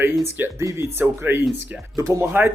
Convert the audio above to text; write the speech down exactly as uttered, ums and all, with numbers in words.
Українське, дивіться українське, допомагайте.